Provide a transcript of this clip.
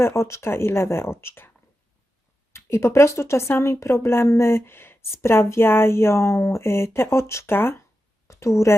Oczka i lewe oczka. I po prostu czasami problemy sprawiają te oczka, które